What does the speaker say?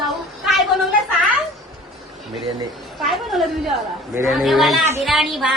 काय बनवलं सांग. बिर्याणी. काय बनवलं तुम्ही जेवायला? बिर्याणी. बिर्याणी. भात.